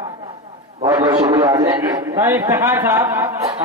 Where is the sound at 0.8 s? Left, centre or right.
Centre.